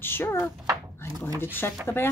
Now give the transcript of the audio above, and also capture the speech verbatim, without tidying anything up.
Sure. I'm going to check the back.